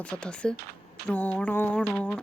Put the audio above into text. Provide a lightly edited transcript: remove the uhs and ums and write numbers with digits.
Kafatası. No no no.